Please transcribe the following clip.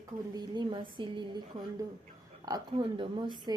Kondili masilili kondo akondo mose.